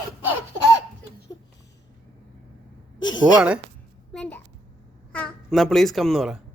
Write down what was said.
പോവാണേ. വേണ്ട. എന്നാ പ്ലീസ് കം എന്ന് പറ.